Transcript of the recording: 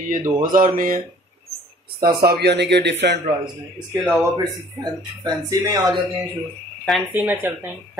ये 2000 में है। इस तरह सब यानी कि डिफरेंट प्राइस में। इसके अलावा फिर फैंसी में आ जाते हैं शूज़। फैंसी में चलते हैं।